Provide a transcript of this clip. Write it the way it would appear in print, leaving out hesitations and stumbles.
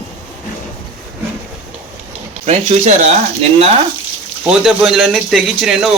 Friends చూసారా, నిన్న పోతే పోయిందులన్నీ తెగించి నేను.